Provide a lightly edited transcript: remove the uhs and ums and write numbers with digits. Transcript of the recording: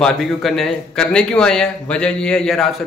Barbecue करने आए। करने क्यों आए हैं? वजह ये है यार, आप सब।